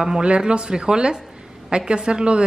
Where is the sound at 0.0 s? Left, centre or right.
Centre.